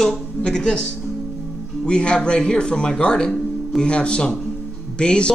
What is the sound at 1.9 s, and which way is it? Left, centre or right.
Speech, centre.